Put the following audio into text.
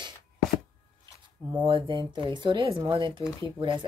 More than three. So there's more than three people that's